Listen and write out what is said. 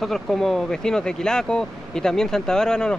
Nosotros como vecinos de Quilaco y también Santa Bárbara nos